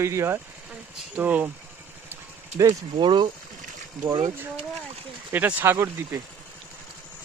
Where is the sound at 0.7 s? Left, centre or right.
Centre.